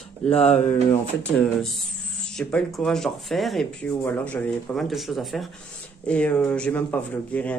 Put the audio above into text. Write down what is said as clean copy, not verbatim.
Là, en fait, j'ai pas eu le courage d'en refaire. Et puis, ou alors, j'avais pas mal de choses à faire. Et j'ai même pas vlogué, rien.